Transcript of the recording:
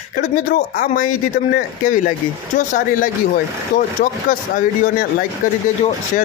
ખેડૂત મિત્રો, આ માહિતી તમને કેવી લાગી? જો સારી લાગી હોય તો ચોક્કસ આ વિડીયોને લાઇક કરી દેજો, શેર.